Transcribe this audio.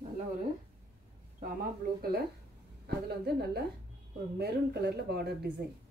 நல்ல ஒரு Rama blue colour, அதில் வந்து நல்ல ஒரு மெரூன் கலரில் பார்டர் டிசைன்.